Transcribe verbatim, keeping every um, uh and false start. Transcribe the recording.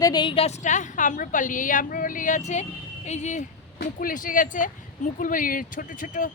এই গাছটা আম্রপালি, এই আম্রপালি গাছে এই যে মুকুল এসে গেছে, মুকুল ছোট ছোট।